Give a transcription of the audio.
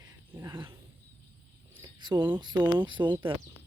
นะคะ สูงสูงสูงเติบ